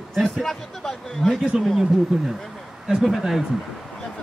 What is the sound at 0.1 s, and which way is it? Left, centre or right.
Speech, centre.